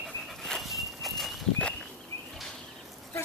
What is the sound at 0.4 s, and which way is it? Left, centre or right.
Walk, centre.